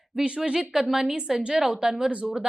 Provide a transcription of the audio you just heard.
विश्वजित कदमांनी संजय राऊतांवर जोरदार.